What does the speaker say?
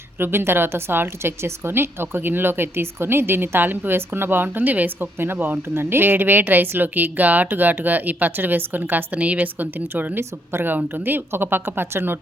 రుబ్బిన తర్వాత salt check చేసుకొని ఒక గిన్నెలోకి తీసుకొని దీన్ని తాలింపు వేసుకున్న బాగుంటుంది, వేసుకోకపోయినా బాగుంటుందండి. వేడి వేడి రైస్లోకి ఘాటు ఘాటుగా ఈ పచ్చడి వేసుకొని కాస్త నెయ్యి వేసుకొని తిని చూడండి, సూపర్గా ఉంటుంది. ఒక పక్క పచ్చడి.